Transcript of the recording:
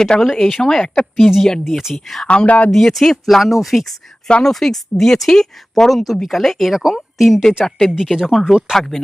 এটা হলো এই সময় একটা পিজিআর দিয়েছি, আমরা দিয়েছি প্লানোফিক্স দিয়েছি পরন্ত বিকালে এরকম 3টে 4টের দিকে যখন রোদ থাকবে না।